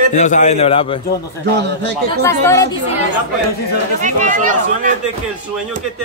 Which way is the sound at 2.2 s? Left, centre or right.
Centre.